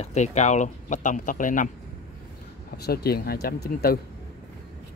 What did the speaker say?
Tì cao luôn, bát tông tấc lên 5, hộp số truyền 2.94.